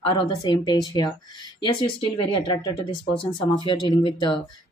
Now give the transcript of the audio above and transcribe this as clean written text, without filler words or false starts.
are on the same page here. Yes, you're still very attracted to this person. Some of you are dealing with